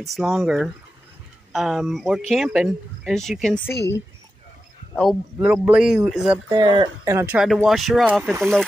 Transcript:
Longer. We're camping, as you can see. Old little Blue is up there, and I tried to wash her off at the local.